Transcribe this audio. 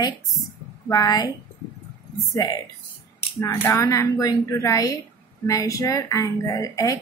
XYZ. Now down I am going to write measure angle.